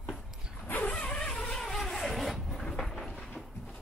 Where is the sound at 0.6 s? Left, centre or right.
Left.